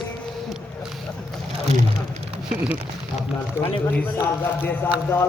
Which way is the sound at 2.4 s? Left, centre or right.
Centre.